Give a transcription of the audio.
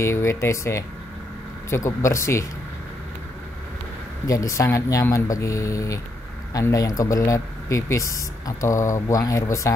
WTC. Cukup bersih, jadi sangat nyaman bagi Anda yang kebelet pipis atau buang air besar.